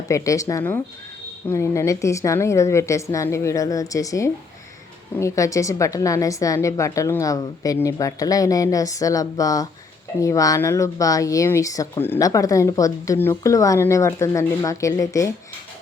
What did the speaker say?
పెట్టేసినాను. నిన్ననే తీసినాను, ఈరోజు పెట్టేసినాను అండి వీడియోలో వచ్చేసి. ఇక వచ్చేసి బట్టలు నానేస్తాను అండి. బట్టలు ఇంకా ఎన్ని బట్టలు అయినాయండి అస్సలు. అబ్బా ఈ వానలు బా ఏం ఇసకుండా పడతాయండి. పొద్దున్నొక్కులు వాననే పడుతుందండి మాకెళ్ళైతే.